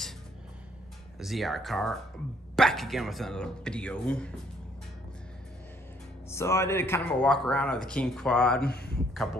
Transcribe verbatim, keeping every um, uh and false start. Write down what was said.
Z R Car, back again with another video. So I did kind of a walk around of the KingQuad a couple